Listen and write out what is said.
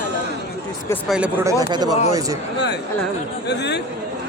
Space পাইলে পুরোটাই দেখাতে পারবো। এই যে।